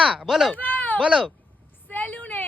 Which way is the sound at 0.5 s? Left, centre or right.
Left.